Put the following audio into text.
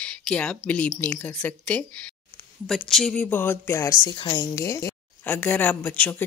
कि आप बिलीव नहीं कर सकते। बच्चे भी बहुत प्यार से खाएंगे। अगर आप बच्चों के